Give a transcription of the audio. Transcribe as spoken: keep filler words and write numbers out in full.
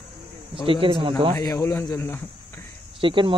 ஸ்டிக்கருக்கு மொத்தம் எவ்வளோன்னு சொன்னா? ஸ்டிக்கர்.